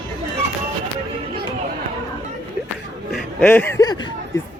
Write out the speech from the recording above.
It's